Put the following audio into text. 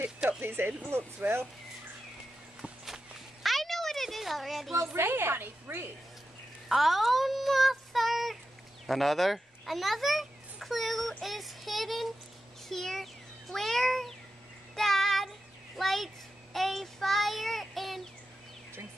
Picked up these envelopes well. I know what it is already. Well, read, honey, read. Another. Another? Another clue is hidden here where Dad lights a fire and drinks.